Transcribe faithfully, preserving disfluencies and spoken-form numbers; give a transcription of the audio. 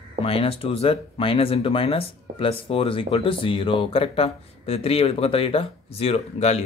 minus two z minus into minus plus four is equal to zero. கரெக்டாக? இது three இந்த பக்கம் தள்ளிட்டா zero, காலி.